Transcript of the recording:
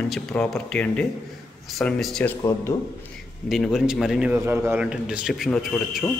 మంచి ప్రాపర్టీ అండి, అస్సలు మిస్ చేసుకోవద్దు. దీని గురించి మరిన్ని వివరాలు కావాలంటే డిస్క్రిప్షన్లో చూడొచ్చు.